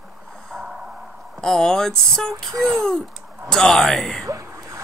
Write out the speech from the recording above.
Oh, it's so cute! Die!